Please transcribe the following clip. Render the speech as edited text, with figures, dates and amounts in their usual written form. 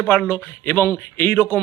পারলো এবং এই রকম।